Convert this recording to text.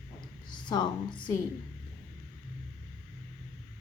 24